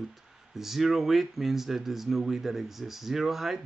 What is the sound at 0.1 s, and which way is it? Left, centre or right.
Speech, centre.